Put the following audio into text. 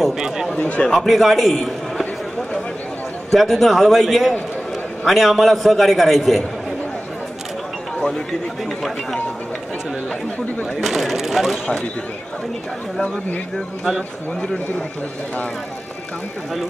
आपली गाडी त्या तिथून हलवायची आणि आम्हाला सहकार्य करायचे.